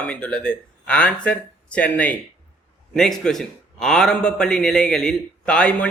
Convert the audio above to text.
அமைந்துள்ளது? Answer Chennai. Next question, ஆரம்ப பள்ளி நிலைகளில் தாய்மொழி.